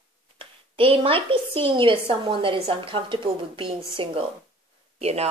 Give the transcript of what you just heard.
They might be seeing you as someone that is uncomfortable with being single.